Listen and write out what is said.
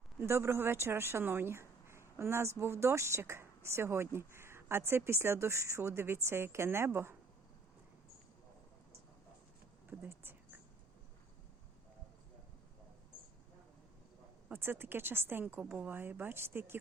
Доброго вечора, шановні. У нас був дощик сьогодні, а це після дощу, дивіться, яке небо. Подивіться, як. Оце таке частенько буває. Бачите, які